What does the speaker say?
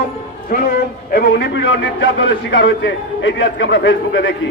জুলুম এবং নিপীড়ন নির্যাতনের শিকার হয়েছে, এটি আজকে আমরা ফেসবুকে দেখি।